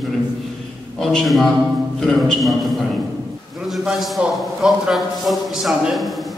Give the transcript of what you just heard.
Które otrzyma to paliwo. Drodzy Państwo, kontrakt podpisany.